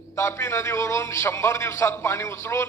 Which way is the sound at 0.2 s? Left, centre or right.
Left.